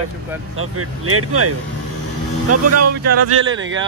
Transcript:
शुक्र। सब fit. Late क्यों आए हो? कब का वो बेचारा तुझे लेने गया।